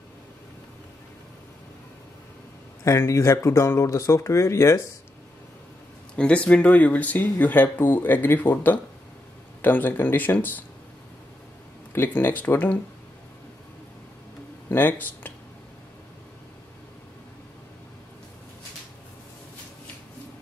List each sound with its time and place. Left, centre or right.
2.8 s speech: left
6.1 s speech: centre
11.9 s speech: left
14.7 s speech: left